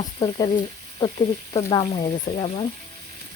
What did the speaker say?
মাছ তরকারির অতিরিক্ত দাম হয়ে গেছে আবার।